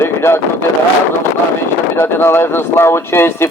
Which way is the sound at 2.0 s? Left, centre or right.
Left.